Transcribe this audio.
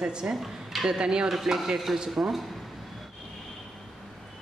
வச்சு இதை தனியாக ஒரு பிளேட்டில் எடுத்து வச்சுக்குவோம்.